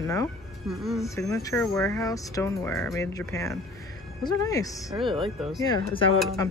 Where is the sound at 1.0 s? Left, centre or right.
Centre.